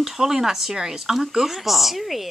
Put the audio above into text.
I'm totally not serious. I'm a goofball. You're not serious.